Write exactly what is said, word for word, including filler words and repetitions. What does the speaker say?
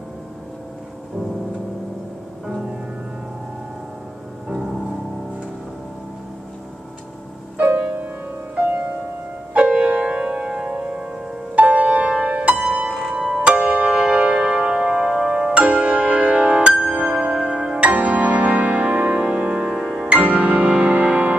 (no speech)